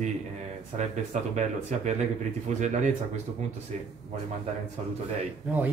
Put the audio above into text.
Sarebbe stato bello sia per lei che per i tifosi dell'Arezzo. A questo punto, se vuole mandare un saluto lei. No,